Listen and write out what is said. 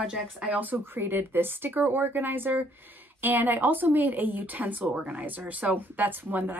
Projects, I also created this sticker organizer, and I also made a utensil organizer. So that's one that